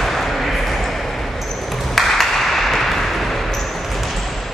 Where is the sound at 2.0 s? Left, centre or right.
Centre.